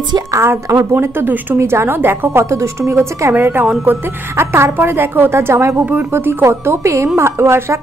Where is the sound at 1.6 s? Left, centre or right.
Right.